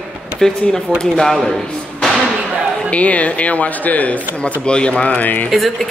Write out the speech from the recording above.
$15 or $14. And watch this. I'm about to blow your mind. Is it the